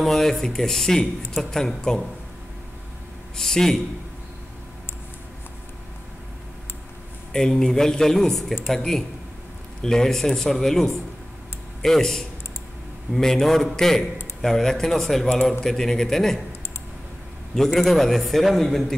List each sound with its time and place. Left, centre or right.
0.0 s speech: centre
3.3 s speech: centre
7.3 s speech: centre
17.6 s a man's voice: centre